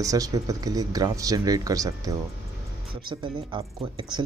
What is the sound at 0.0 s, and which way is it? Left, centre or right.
Speech, centre.